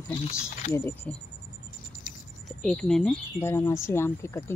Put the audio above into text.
Friends ये देखिए, तो एक मैंने बारहमासी आम की कटिंग।